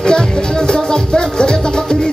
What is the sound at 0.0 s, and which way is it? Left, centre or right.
Music, left.